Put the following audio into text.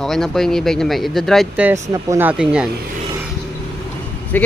Okay na po yung e-bike naman. I-drive test na po natin yan. Sige.